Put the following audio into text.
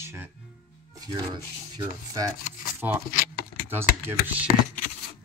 Shit. If you're a fat fuck, doesn't give a shit.